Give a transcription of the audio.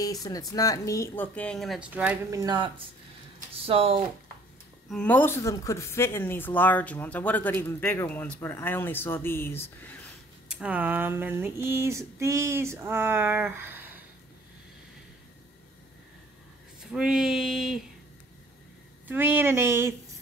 And it's not neat looking, and it's driving me nuts. So most of them could fit in these large ones. I would have got even bigger ones, but I only saw these. And these are 3 1/8.